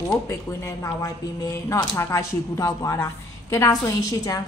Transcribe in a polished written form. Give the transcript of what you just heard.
ကိုပိတ်ကွင်းနဲ့လာဝိုက်ပေးမယ်နော်။ဒါကရေကူးတောက်သွားတာ။ကဲဒါဆိုရင်ရှေ့ခြမ်း။